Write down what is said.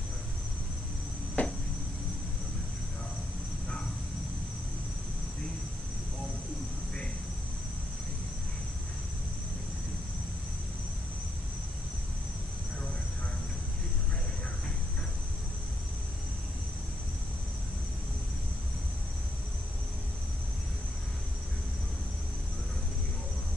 I don't have time to.